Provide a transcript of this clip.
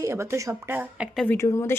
এবার তো সবটা একটা ভিডিওর মধ্যে।